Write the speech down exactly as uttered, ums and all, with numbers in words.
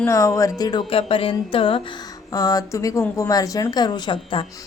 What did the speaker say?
वरती डोक्यापर्यंत तुम्ही कुंकुमार्चन करू शकता.